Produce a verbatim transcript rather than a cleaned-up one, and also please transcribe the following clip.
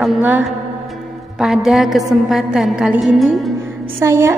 Allah, pada kesempatan kali ini saya